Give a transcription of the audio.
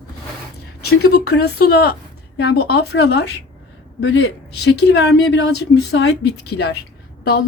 Çünkü bu krasula, yani bu afralar böyle şekil vermeye birazcık müsait bitkiler.